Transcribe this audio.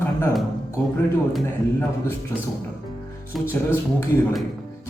കണ്ടായിരുന്നു, corporate work ചെയ്യുന്ന എല്ലാവർക്കും സ്ട്രെസ്സും ഉണ്ട്. സോ ചിലർ സ്മോക്ക് ചെയ്ത് കളയും.